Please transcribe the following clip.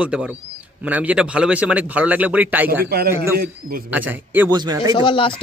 বলতে পারো, মানে আমি যেটা ভালোবেসে মানে ভালো লাগলে বলি টাইগার একদম। আচ্ছা, এ বসবে না, তাই তো?